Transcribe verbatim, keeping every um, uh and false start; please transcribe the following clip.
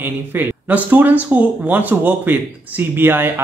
Any field. Now, students who want to work with C B I,